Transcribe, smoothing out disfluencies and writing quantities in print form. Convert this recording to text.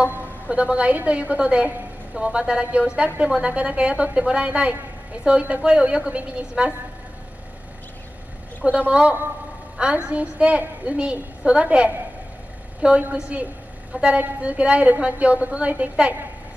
子供がいるということで、共働きをしたくてもなかなか雇ってもらえない、そういった声をよく耳にします。子供を安心して産み、育て、教育し、働き続けられる環境を整えていきたい。